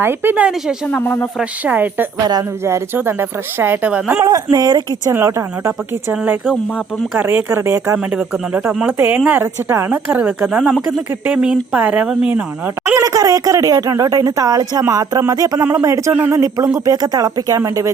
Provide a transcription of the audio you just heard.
പിന്നെ അതിന് ശേഷം നമ്മളൊന്ന് ഫ്രഷ് ആയിട്ട് വരാമെന്ന് വിചാരിച്ചു. തന്റെ ഫ്രഷ് ആയിട്ട് വന്ന് നമ്മൾ നേരെ കിച്ചണിലോട്ടാണ് കേട്ടോ. അപ്പോൾ കിച്ചണിലേക്ക് ഉമ്മ അപ്പം കറിയൊക്കെ റെഡിയാക്കാൻ വേണ്ടി വെക്കുന്നുണ്ട് കേട്ടോ. നമ്മൾ തേങ്ങ അരച്ചിട്ടാണ് കറി വെക്കുന്നത്. നമുക്കിന്ന് കിട്ടിയ മീൻ പരവ മീനാണ് കേട്ടോ. അങ്ങനെ കറിയൊക്കെ റെഡി ആയിട്ടുണ്ട് കേട്ടോ. ഇനി താളിച്ചാൽ മാത്രം മതി. അപ്പം നമ്മൾ മേടിച്ചോണ്ട് വന്ന നിപ്പിളും കുപ്പിയൊക്കെ തിളപ്പിക്കാൻ വേണ്ടി.